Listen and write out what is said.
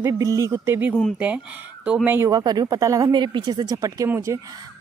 बिल्ली कुत्ते भी घूमते हैं, तो मैं योगा कर रही हूँ, पता लगा मेरे पीछे से झपट के मुझे।